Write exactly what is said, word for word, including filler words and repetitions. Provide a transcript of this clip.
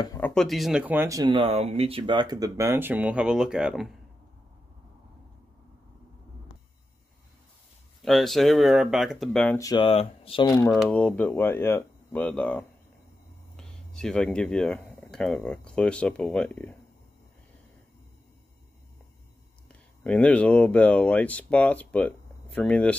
I'll put these in the quench and uh, meet you back at the bench and we'll have a look at them. Alright, so here we are back at the bench. Uh, some of them are a little bit wet yet, but uh, see if I can give you a, a kind of a close-up of what you... I mean, there's a little bit of light spots, but for me this